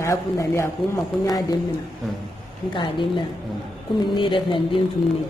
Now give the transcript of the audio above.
A y'a kun nalen, a ko n ma ko n y'a den minɛ, n k'a den minɛ komi ne yɛrɛ fana den tununnen.